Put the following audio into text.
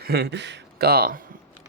ก็